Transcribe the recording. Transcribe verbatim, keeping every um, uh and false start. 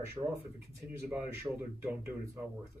Pressure off. If it continues to bother your shoulder, don't do it. It's not worth it.